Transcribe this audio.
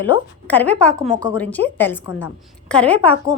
కరివేపాకు మొక్క గురించి తెలుసుకుందాం. కరివేపాకు.